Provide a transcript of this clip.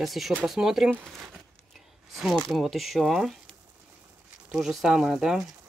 Сейчас еще посмотрим. Смотрим вот еще. То же самое, да?